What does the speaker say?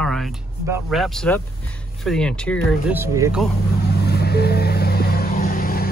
All right, about wraps it up for the interior of this vehicle.